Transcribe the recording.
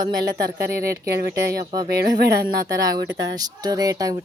ಆದಮೇಲೆ ತರಕಾರಿ ರೇಟ್ ಕೇಳಿಬಿಟ್ಟೆ, ಅಯ್ಯಪ್ಪ ಬೇಡ ಬೇಡ ಅನ್ನೋ ಥರ ಆಗ್ಬಿಟ್ಟಿತ್ತು, ಅಷ್ಟು ರೇಟ್ ಆಗಿಬಿಟ್ಟಿತ್ತು.